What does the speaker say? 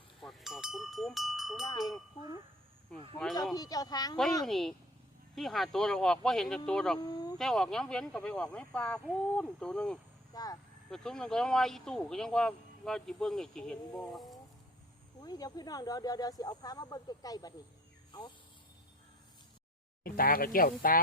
ขอบคุณคุ้มคุ้มเก่ง คุ้ม คุ้มเจ้าที่เจ้าทาง ไว้อยู่นี่ที่หาตัวเราออกว่าเห็นจากตัวดอก แต่ออกย้ำเว้นก็ไปออกในป่าพูนตัวหนึ่ง จ้า ก็ทุ่มนึงก็ยังว่าอีตู้ก็ยังว่าจิเบิ้งไงจิเห็นบ่ อุ้ยเดี๋ยวพี่น้องเดี๋ยวสิเอาพามาเบิ่งใกล้ๆบัดนี้เอา ตากับแก้วตา